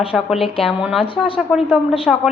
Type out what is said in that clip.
সকলে কেমন আছো? আশা করি তোমরা সকলে।